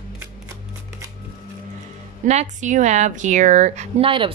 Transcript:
Next, you have here Knight of